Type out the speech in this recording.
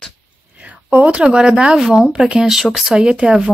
Outro agora da Avon, pra quem achou que só ia ter Avon.